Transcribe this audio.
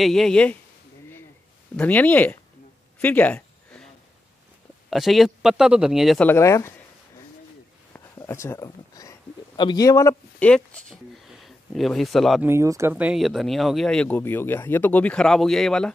ये धनिया नहीं है ये? फिर क्या है? अच्छा ये पत्ता तो धनिया जैसा लग रहा है यार। अच्छा अब ये वाला एक, ये भाई सलाद में यूज़ करते हैं। ये धनिया हो गया, ये गोभी हो गया। ये तो गोभी ख़राब हो गया ये वाला।